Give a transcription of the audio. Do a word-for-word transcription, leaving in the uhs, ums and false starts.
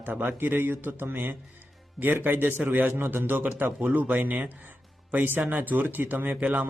બાકી રહ્યું તો તમે ગેરકાયદેસર વ્યાજનો ધંધો કરતા ભોલુભાઈને પૈસાના જોરથી તમે પેલા.